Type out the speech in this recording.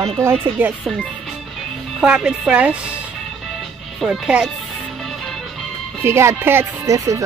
I'm going to get some Carpet Fresh for pets. If you got pets, this is